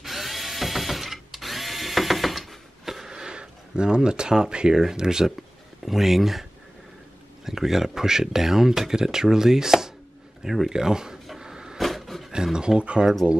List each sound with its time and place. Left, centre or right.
0.0 s drill: centre
3.1 s a sound: right
4.7 s speech: centre
5.9 s speech: centre
7.4 s speech: centre
10.7 s speech: right
11.3 s cupboard open or close: right
11.8 s a sound: centre
12.5 s speech: right